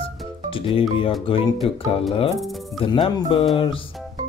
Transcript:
Today we are going to color the numbers.